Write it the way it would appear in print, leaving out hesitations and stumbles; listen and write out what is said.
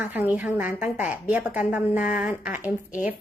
ทั้งนี้ทั้งนั้นตั้งแต่เบี้ยประกันบำนาญ RMF